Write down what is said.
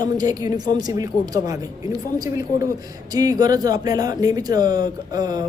म्हणजे एक uniform civil कोडचा भाग आहे. युनिफॉर्म सिव्हिल कोडची गरज आपल्याला नेहमीच.